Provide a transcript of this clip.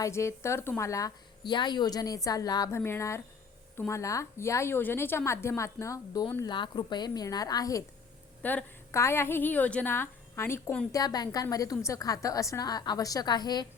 पाहिजे, तर तुम्हाला या योजनेचा लाभ मिळणार. तुम्हाला या योजनेच्या माध्यमातून 2 लाख रुपये मिळणार आहेत. तर काय आहे ही योजना आणि कोणत्या बँकांमध्ये तुमचं खातं असणं आवश्यक आहे?